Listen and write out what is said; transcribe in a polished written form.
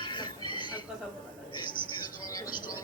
আর কথা বলা যাবে না।